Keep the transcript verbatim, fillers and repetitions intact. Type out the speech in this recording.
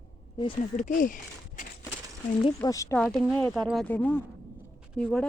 వేసినప్పటికీ అండి first starting, తర్వాత ఏమో ఇవి కూడా.